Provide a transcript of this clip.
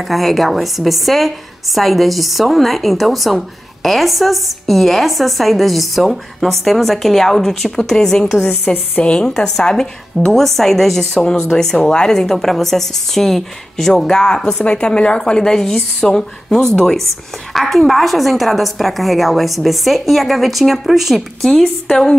Carregar USB-C, saídas de som, né? Então são essas e essas saídas de som. Nós temos aquele áudio tipo 360, sabe? Duas saídas de som nos dois celulares, então para você assistir, jogar, você vai ter a melhor qualidade de som nos dois. Aqui embaixo as entradas para carregar o USB-C e a gavetinha para o chip, que estão